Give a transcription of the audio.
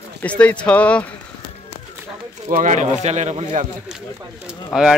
यस्तै छ। अगाडि हँसिया लिएर पनि जाँदैछ। अगाडि।